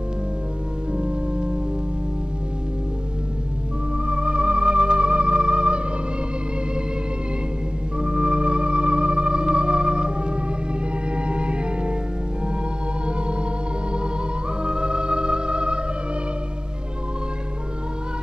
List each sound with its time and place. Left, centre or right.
0.9 s music: right
4.0 s music: right
8.0 s music: right
14.6 s music: right